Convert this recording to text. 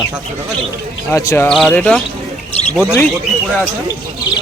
700 টাকা জোড়া। আচ্ছা, আর এটা বদ্রি? বদ্রি পড়ে আছে।